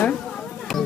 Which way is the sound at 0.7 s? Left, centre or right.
Centre.